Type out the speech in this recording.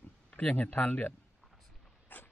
คือจั่งเห็ดถ่านเลือด